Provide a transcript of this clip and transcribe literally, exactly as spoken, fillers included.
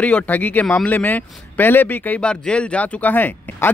और ठगी के मामले में पहले भी कई बार जेल जा चुका है।